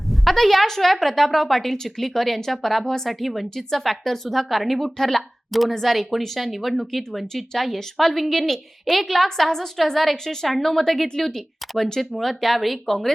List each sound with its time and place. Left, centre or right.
0.1 s a woman's voice: centre
2.8 s a woman's voice: centre
3.1 s a woman's voice: centre